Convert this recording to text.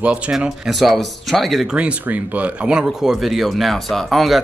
Wealth channel. And so I was trying to get a green screen, but I want to record video now, so I don't got